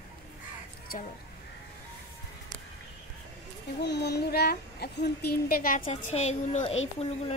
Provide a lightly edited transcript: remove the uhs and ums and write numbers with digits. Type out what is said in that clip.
চলো দেখুন বন্ধুরা, এখন তিনটে গাছ আছে, এগুলো এই ফুলগুলো।